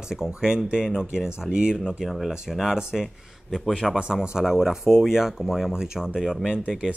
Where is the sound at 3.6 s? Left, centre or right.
Centre.